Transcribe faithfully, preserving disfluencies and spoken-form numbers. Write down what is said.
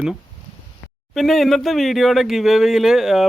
പിന്നെ ഇന്നത്തെ വീഡിയോയുടെ ഗിവ് അവേയിൽ.